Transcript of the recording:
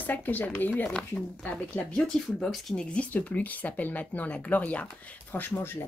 Sac que j'avais eu avec la Beautiful Box qui n'existe plus, qui s'appelle maintenant la Gloria. Franchement, je